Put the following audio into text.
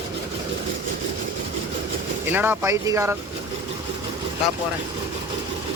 என்னடா பைத்தியக்காரன், தான் போகிறேன்.